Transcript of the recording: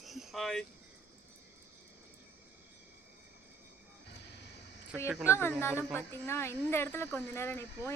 Hi. So எப்போ வந்தாலும் பார்த்தீங்கன்னா இந்த இடத்துல கொஞ்ச நேரம் நிற்போம்.